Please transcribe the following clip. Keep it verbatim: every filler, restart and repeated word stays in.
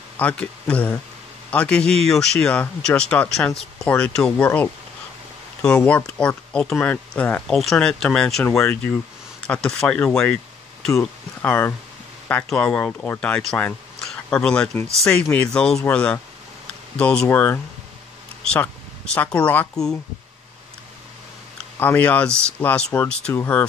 Aki, uh, Akihi Yoshiya just got transported to a world, to a warped or alternate, uh, alternate dimension where you have to fight your way to our back to our world or die trying. Urban legend. Save me. Those were the, those were Sak- Sakurako Amiya's last words to her.